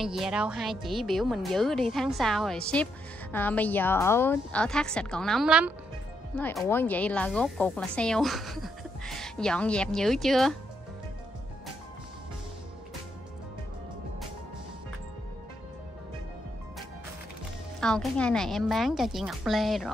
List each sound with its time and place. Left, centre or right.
0.0 s speech: centre
17.7 s speech: centre